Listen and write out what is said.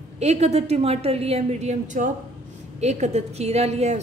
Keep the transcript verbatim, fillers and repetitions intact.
एक अदद टमाटर लिया है मीडियम चॉप, एक अदद खीरा लिया है।